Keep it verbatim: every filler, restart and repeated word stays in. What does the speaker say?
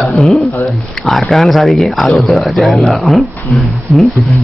ഉം. ആർക്കങ്ങനെ സാധിക്കുക? അത്. ഉം. ഉം.